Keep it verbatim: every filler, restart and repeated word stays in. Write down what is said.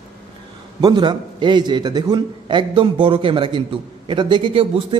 বন্ধুরা, এই যে এটা দেখুন, একদম বড় ক্যামেরা, কিন্তু এটা দেখে কেউ বুঝতে